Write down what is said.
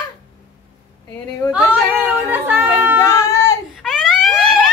Ayan na yung Oh, ayan yung ultrasound! Oh my God! Ayan na!